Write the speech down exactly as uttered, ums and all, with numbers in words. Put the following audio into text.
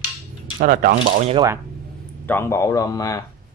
Nó là trọn bộ nha các bạn, trọn bộ rồi mà.